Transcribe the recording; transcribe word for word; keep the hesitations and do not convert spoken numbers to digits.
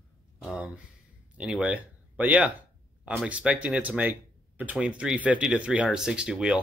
Um, anyway, but yeah, I'm expecting it to make between three fifty to three hundred sixty wheel.